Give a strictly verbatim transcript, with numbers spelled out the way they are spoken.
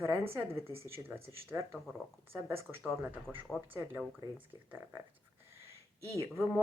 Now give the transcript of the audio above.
Конференція дві тисячі двадцять четвертого року. Це безкоштовна також опція для українських терапевтів. І ви